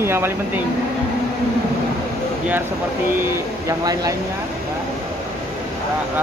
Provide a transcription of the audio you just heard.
Yang paling penting, biar seperti yang lain-lainnya ya.